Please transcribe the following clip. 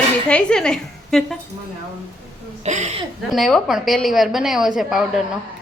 ગરમી થઈ છે ને. બનાવ્યો પણ પહેલી વાર બનાવ્યો છે પાવડરનો.